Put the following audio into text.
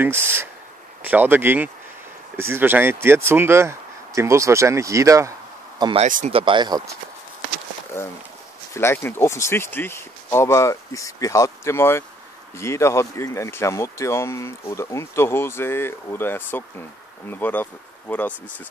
Klar dagegen. Es ist wahrscheinlich der Zunder, den was wahrscheinlich jeder am meisten dabei hat. Vielleicht nicht offensichtlich, aber ich behaupte mal, jeder hat irgendeine Klamotte an oder Unterhose oder Socken. Und woraus ist es?